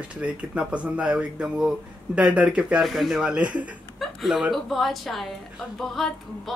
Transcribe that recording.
रहे, कितना पसंद आया वो एकदम वो डर डर के प्यार करने वाले लवर। वो बहुत शाय है और बहुत।